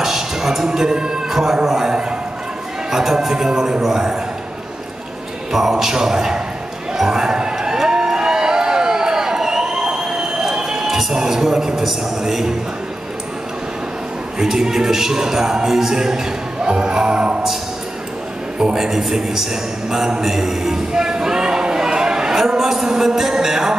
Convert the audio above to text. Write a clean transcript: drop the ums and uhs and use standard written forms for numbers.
I didn't get it quite right. I don't think I got it right. But I'll try, alright? Because I was working for somebody who didn't give a shit about music or art or anything except money. And most of them are dead now.